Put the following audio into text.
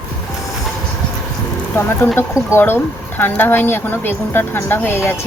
টমেটোটা খুব গরম, ঠান্ডা হয়নি এখনও, বেগুনটা ঠান্ডা হয়ে গেছে।